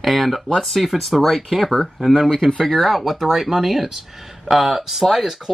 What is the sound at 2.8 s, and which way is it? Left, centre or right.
Speech, centre.